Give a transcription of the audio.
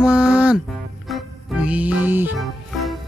Wih.